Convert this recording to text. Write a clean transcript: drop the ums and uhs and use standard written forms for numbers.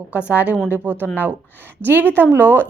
ఒక్కసారి ఉండిపోతున్నావు. జీవితంలో.